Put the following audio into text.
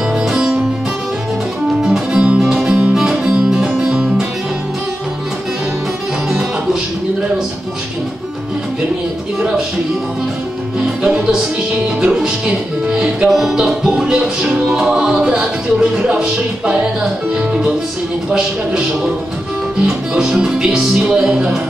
А Гоше не нравился Пушкин, вернее, игравший его. Кому-то стихи игрушки, кому-то пуля в живот. Актер, игравший поэта, был циник, пошляк и жлоб. Гошу бесило это.